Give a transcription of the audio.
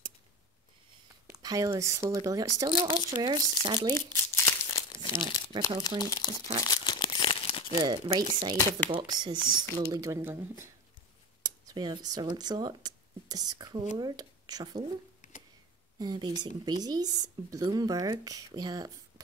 Pile is slowly building up. Still no ultra rares, sadly. So rip open this pack. The right side of the box is slowly dwindling. So we have Sir Lancelot, Discord, Truffle, Babysitting Breezies, Bloomberg. We have